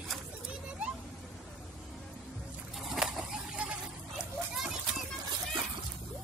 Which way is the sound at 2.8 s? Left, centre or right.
Centre.